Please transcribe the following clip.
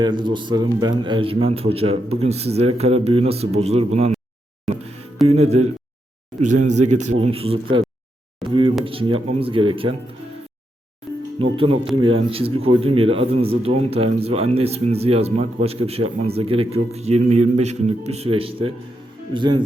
Değerli dostlarım, ben Ercüment Hoca. Bugün sizlere kara büyü nasıl bozulur buna büyü nedir? Üzerinize getiren olumsuzluklar, büyü için yapmamız gereken nokta nokta, yani çizgi koyduğum yere adınızı, doğum tarihinizi ve anne isminizi yazmak, başka bir şey yapmanıza gerek yok. 20-25 günlük bir süreçte üzerinize